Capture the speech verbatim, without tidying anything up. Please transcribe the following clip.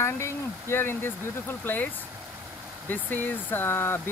Standing here in this beautiful place. This is uh,